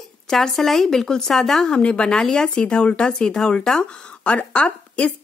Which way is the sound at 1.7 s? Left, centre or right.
Left.